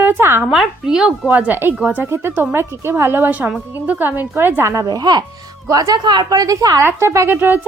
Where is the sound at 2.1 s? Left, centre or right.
Right.